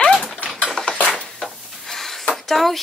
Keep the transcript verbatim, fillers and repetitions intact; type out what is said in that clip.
Touwtje.